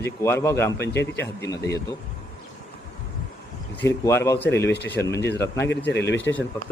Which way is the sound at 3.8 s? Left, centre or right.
Centre.